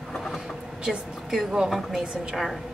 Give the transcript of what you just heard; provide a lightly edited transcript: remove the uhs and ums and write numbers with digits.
Just Google mason jar.